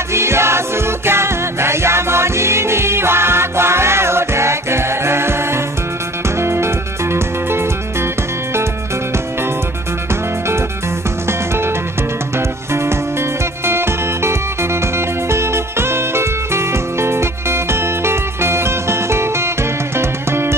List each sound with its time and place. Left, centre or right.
0.1 s music: right
11.2 s music: right